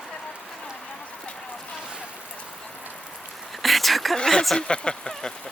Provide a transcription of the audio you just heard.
저 강아지.